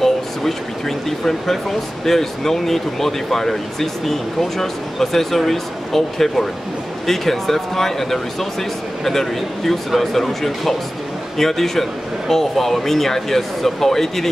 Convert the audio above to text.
Or switch between different platforms, there is no need to modify the existing enclosures, accessories, or cabling. It can save time and resources and reduce the solution cost. In addition, all of our Mini-ITX support ADLINK.